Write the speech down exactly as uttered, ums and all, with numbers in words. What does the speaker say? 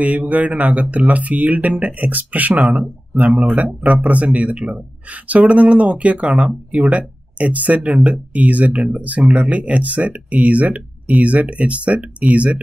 Wave ഗൈഡിനകത്തുള്ള ഫീൽഡിന്റെ എക്സ്പ്രഷനാണ് നമ്മളിവിടെ represent ചെയ്തിട്ടുള്ളത്. സോ ഇവിടെ നിങ്ങൾ നോക്കിയാൽ കാണാം, ഇവിടെ എച്ച് സെഡ് ഉണ്ട്, ഇ സെഡ് ഉണ്ട്. Similarly H Z, E Z, E Z, H Z, E Z.